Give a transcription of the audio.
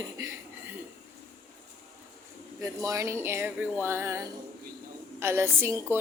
Good morning, everyone. Alas 5.